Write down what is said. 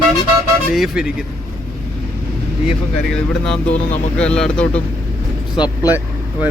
Leaf ഇരിക്കുന്നു, ലീഫും കാര്യങ്ങളും. ഇവിടെ നിന്നാന്ന് തോന്നുന്നു നമുക്ക് എല്ലായിടത്തോട്ടും സപ്ലൈ.